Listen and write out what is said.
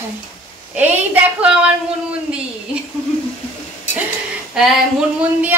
এই দেখো আমার মুনমুনদি। হ্যাঁ, মুনমুনদি।